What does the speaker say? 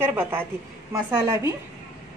कर बताती। मसाला भी।